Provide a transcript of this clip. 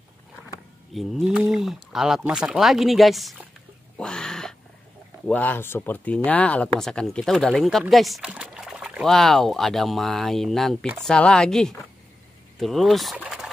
Ini alat masak lagi nih guys. Wah, sepertinya alat masakan kita udah lengkap guys. Wow, ada mainan pizza lagi. Terus.